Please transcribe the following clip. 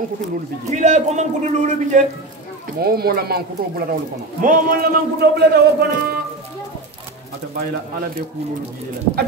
Mankutu luulu bi jee. Kiilaa ko mankutu luulu bi jee. Moo wo moo la mankutoo bulata wolu kono. Moo wo moo la mankutoo bulata wo kono. A te baayi la Ala be kuu luulu jiidi la. A